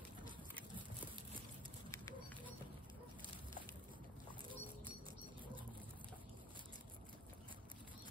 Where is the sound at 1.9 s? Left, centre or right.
Centre.